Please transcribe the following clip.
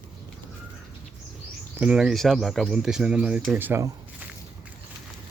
Ito na lang isa, baka buntis na naman itong isa, oh.